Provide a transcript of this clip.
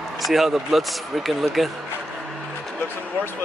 See how the blood's freaking looking? Looks worse.